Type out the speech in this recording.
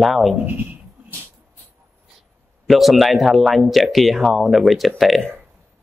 ឡើយ។ លោកសំដែងថា លញ្ចគាហោនវិជ្ជតេ។